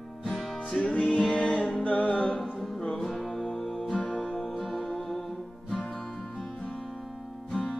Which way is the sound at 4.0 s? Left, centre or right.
Left.